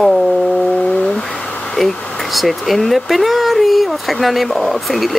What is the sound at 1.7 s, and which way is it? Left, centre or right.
Speech, centre.